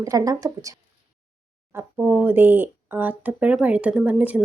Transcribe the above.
രണ്ടാമത്തെ പൂച്ച. അപ്പോൾ ദേ ആത്തപ്പഴം പഴുത്തെന്ന് പറഞ്ഞ് ചെന്ന്.